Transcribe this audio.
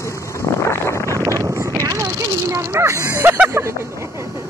ഞാൻ നോക്കിയ മീനാണ്.